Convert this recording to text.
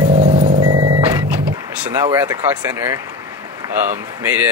So now we're at the Kroc Center. Made it.